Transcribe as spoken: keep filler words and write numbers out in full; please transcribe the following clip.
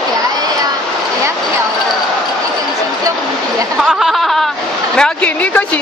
行的啊，会晓跳的，已经成长去啊。哈哈哈哈，不要紧，你阁是。